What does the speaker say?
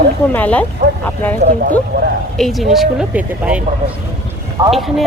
শিল্প মেলায় আপনারা কিন্তু এই জিনিসগুলো পেতে পারেন। এখানে।